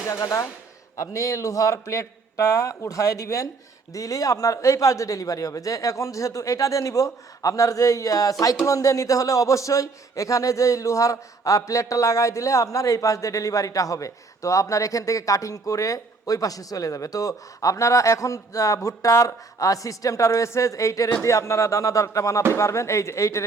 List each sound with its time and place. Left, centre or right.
0.1 s a man's voice: left